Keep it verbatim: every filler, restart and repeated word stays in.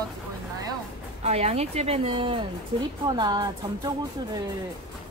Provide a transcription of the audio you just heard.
이루어지고 있나요? 아, 양액 재배는 드리퍼나 점적 호스를